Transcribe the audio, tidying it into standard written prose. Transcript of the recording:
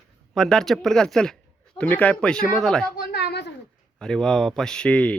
मंदार, चप्पल घाल, चल. तुम्ही काय पैसे मोजालाय? अरे वा वा, 500.